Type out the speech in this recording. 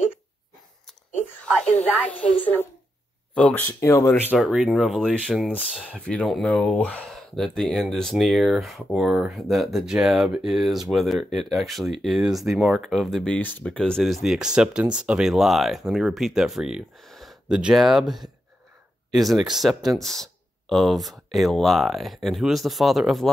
In that case, Folks, y'all better start reading Revelations if you don't know that the end is near, or that the jab is whether it actually is the mark of the beast, because it is the acceptance of a lie. Let me repeat that for you. The jab is an acceptance of a lie. And who is the father of lies?